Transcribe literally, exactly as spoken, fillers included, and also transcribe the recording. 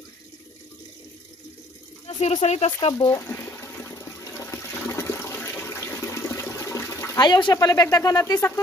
Si Rosalitas Kabo. Ayaw siya palibeg daghan natin sakto.